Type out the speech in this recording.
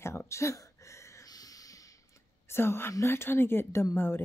Couch. So I'm not trying to get demoted.